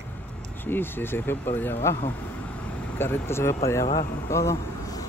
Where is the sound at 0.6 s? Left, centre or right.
Centre.